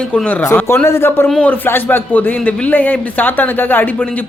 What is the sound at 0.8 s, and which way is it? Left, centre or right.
Speech, left.